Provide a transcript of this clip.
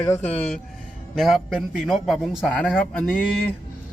ก็คือ นะครับเป็นปีกนกปรับองศานะครับ อันนี้